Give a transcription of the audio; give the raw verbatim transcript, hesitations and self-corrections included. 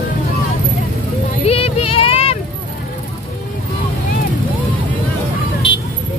B B M!